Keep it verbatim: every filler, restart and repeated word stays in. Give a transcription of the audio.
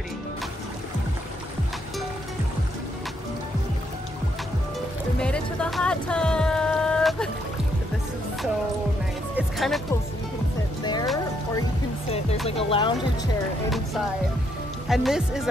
We made it to the hot tub. This is so nice. It's kind of cool, so you can sit there or you can sit, there's like a lounger chair inside. And this is